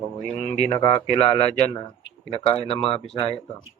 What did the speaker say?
Yung hindi nakakilala dyan, ha, kinakain ng mga Bisaya to.